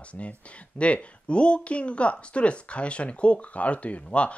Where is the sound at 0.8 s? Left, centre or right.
Left.